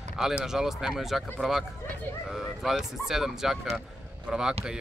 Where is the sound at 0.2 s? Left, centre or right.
Centre.